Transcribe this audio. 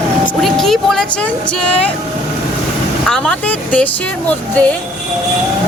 উনি কি বলেছেন যে আমাদের দেশের মধ্যে।